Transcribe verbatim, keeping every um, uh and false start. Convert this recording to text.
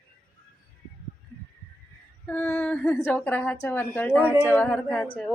છોકરા હાચવવા ને ઘરડા હાચવવા હરખા છે.